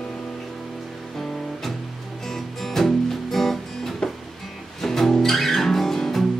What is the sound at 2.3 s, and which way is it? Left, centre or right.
Music, centre.